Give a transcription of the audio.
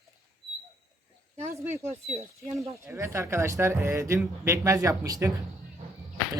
Yazmayı koyuyoruz. Yani bak. Evet arkadaşlar, dün bekmez yapmıştık.